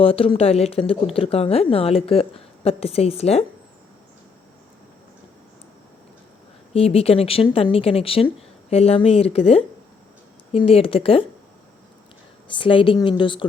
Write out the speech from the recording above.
Bathroom toilet வந்து கொடுத்துருக்காங்க 4க்கு 10 சைஸில். இபி கனெக்ஷன், தண்ணி கனெக்ஷன் எல்லாமே இருக்குது. இந்த இடத்துக்கு ஸ்லைடிங் விண்டோஸ்.